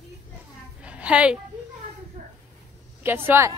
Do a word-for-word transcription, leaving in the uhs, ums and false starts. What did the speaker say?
Hey, guess what?